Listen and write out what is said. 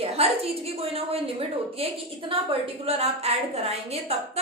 हर चीज की कोई ना कोई लिमिट होती है कि इतना पर्टिकुलर आप ऐड कराएंगे तब।